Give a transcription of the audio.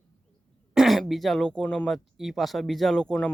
બીજા લોકોના મત, એ પાછા બીજા લોકોના.